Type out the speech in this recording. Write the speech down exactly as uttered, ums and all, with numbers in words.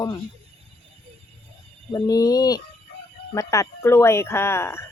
วันนี้ มาตัดกล้วยค่ะ